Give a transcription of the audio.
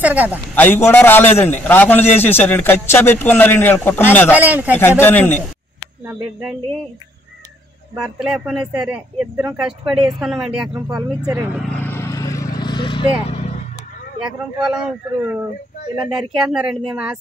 కదా, అవి కూడా రాలేదండి. రాకుండా చేసేసారండి. కచ్చా పెట్టుకున్నారండి వీళ్ళ కుటుంబం మీద. అంతేనండి. నా బిడ్డ అండి, భర్త లేకపోయినా సరే ఇద్దరం కష్టపడి వేసుకున్నామండి. ఎకరం పొలం ఇచ్చారండి. ఇస్తే ఎకరం పొలం ఇప్పుడు ఇలా నరికేస్తున్నారండి. మేము.